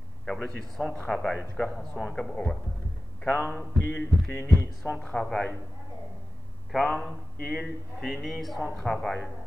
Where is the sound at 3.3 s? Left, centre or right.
Left.